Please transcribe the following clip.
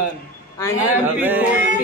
MP40।